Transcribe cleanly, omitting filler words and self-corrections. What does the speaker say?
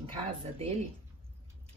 Em casa dele.